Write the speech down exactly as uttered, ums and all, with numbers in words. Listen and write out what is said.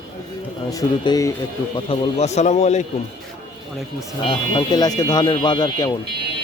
আহ, শুরুতেই একটু কথা বলবো। আসসালামু আলাইকুম। ওয়ালাইকুম আসসালাম। আঙ্কেল, আজকে ধানের বাজার কেমন?